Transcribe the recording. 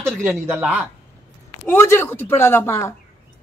இருக்கிறியா நீ இதெல்லாம்? மூஞ்சில குத்திப்படாதம்மா.